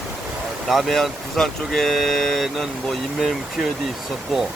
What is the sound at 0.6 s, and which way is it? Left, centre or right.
Speech, centre.